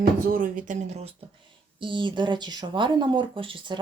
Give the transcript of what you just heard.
Зору і вітамін росту. І, до речі, що варена морква, що сира.